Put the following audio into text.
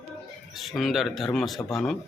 સુંદર ધર્મસભાનું.